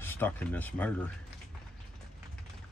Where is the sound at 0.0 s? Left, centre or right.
Centre.